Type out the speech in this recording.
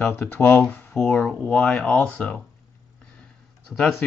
Delta 12 for y also. So that's the